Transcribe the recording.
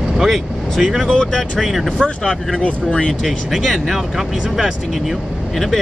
Okay, so you're going to go with that trainer. Now, first off, you're going to go through orientation. Again, now the company's investing in you in a bit.